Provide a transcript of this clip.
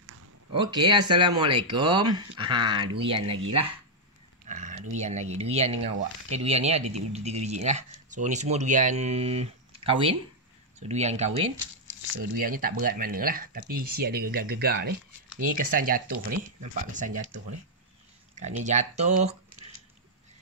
Okey, assalamualaikum. Aha, durian lagi lah. Ha, durian lagi. Durian dengan awak. Okey, durian ni ada 3 biji lah. So, ni semua durian kahwin. So, durian kahwin. So, durian ni tak berat mana lah. Tapi isi ada gegar-gegar ni. Ni kesan jatuh ni. Nampak kesan jatuh ni. Kat ni jatuh.